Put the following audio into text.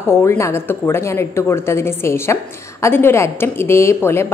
ഹോളിനകത്ത് കൂടെ ഞാൻ ഇട്ട് കൊടുത്തതിന് ശേഷം അതിന്റെ ഒരു അറ്റം ഇതേപോലെ.